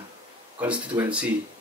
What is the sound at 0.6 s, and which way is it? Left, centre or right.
Speech, centre.